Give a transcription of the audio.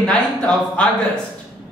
9th of August.